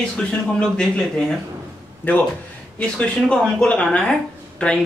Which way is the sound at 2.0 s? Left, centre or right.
Left.